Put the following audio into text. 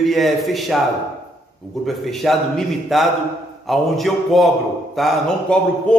Ele é fechado. O grupo é fechado, limitado, aonde eu cobro, tá? Não cobro por